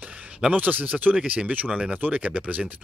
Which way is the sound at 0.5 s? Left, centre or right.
Right.